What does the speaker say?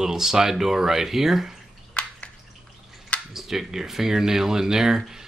Little side door right here. Stick your fingernail in there.